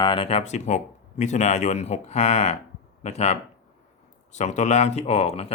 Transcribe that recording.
นะครับ 16 มิถุนายน 65 นะครับ สองตัวล่างที่ออกนะครับ